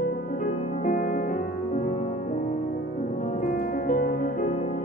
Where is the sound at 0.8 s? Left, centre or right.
Left.